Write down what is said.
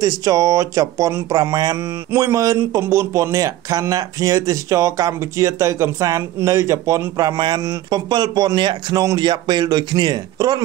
ទេសចរជប៉ុនប្រមាណ19,000នាក់ ខណៈភ្ញៀវទេសចរកម្ពុជាទៅកម្សាន្តនៅជប៉ុនប្រមាណ7,000នាក់ក្នុងរយៈពេលដូចគ្នា។ រដ្ឋ